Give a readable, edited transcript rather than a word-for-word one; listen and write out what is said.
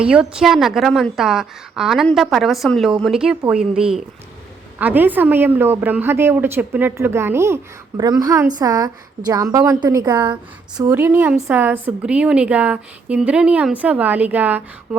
అయోధ్య నగరమంతా ఆనంద పరవశంలో మునిగిపోయింది. అదే సమయంలో బ్రహ్మదేవుడు చెప్పినట్లుగానే బ్రహ్మ అంశ జాంబవంతునిగా, సూర్యుని అంశ సుగ్రీవునిగా, ఇంద్రుని అంశ వాలిగా,